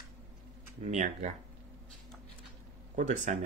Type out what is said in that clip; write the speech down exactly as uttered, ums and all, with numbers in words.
Мега. Коды сами.